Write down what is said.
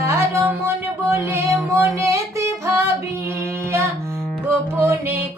রমন বলে মনেতে ভাবিয়া গোপনে।